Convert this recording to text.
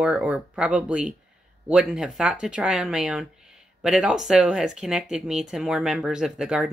Or probably wouldn't have thought to try on my own. But it also has connected me to more members of the garden.